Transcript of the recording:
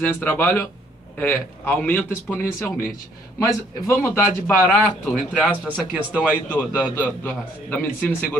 De trabalho aumenta exponencialmente. Mas vamos dar de barato, entre aspas, essa questão aí da medicina e segurança.